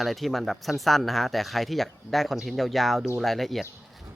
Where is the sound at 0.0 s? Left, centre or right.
Centre.